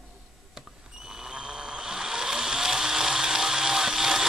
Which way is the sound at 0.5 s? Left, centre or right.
Centre.